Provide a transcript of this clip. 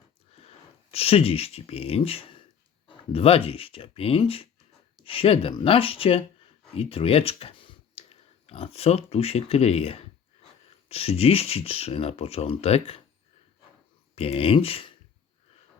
35, 25, 17 i trójeczkę. A co tu się kryje? 33 na początek, 5,